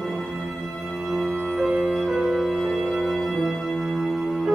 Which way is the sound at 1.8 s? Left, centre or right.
Centre.